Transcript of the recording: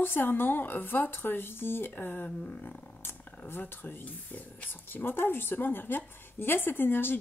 Concernant votre vie sentimentale, justement, on y revient, il y a cette énergie.